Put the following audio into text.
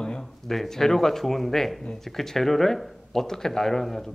네, 재료가 좋은데 네. 이제 그 재료를 어떻게 나열하느냐도.